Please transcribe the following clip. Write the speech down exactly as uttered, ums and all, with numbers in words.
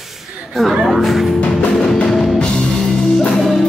Aw.